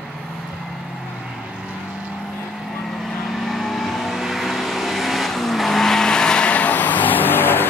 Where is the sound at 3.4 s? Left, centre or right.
Centre.